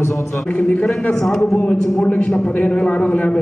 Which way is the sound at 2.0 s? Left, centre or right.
Left.